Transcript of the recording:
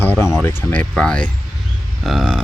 আমার এখানে প্রায়